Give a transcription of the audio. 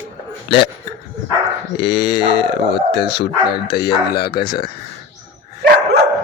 લે, એ અત્યારે છૂટનારી તૈયારી લાગે છે.